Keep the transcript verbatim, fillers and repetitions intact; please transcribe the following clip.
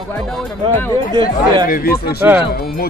Oh, meu Deus do céu. Entrevista, um.